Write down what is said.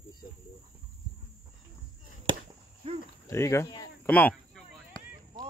There you go. Come on.